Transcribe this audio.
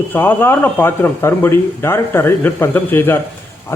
சாதாரண பாத்திரம் தரும்படி டைரக்டரை நிர்பந்தம் செய்தார்.